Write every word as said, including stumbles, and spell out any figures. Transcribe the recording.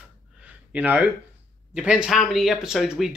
You know, depends how many episodes we